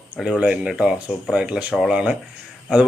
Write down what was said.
അടിപൊളിയായിട്ടുണ്ട് കേട്ടോ. സൂപ്പറായിട്ടുള്ള ഷോളാണ്.